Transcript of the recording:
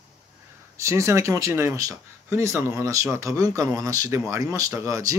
新鮮な気持ちになりました。フニさんのお話は多文化のお話でもありましたが、人